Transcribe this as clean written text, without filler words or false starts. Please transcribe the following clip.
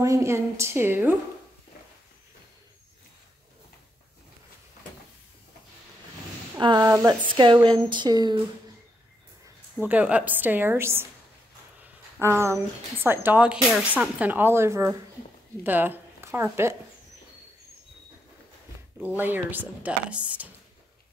Going into let's go into, we'll go upstairs. It's like dog hair or something all over the carpet. Layers of dust.